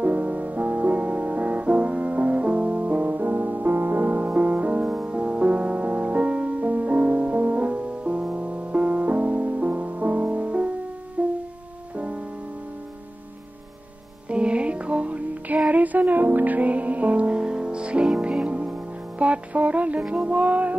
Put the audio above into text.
The acorn carries an oak tree, sleeping but for a little while.